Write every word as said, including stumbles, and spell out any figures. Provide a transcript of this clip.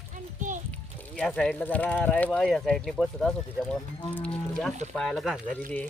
या साईडला जरा रायबा या साईडने बसत असो, त्याच्यामुळं इकडे जास्त पायाला घाण झालेली आहे.